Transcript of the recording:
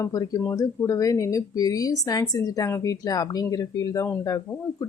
பொரிக்கும் போது கூடவே நின்று பெரிய ஸ்நாக்ஸ் செஞ்சுட்டாங்க வீட்டில் அப்படிங்கிற ஃபீல் தான் உண்டாகும்.